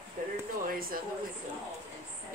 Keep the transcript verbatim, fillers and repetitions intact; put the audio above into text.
Better noise on the window.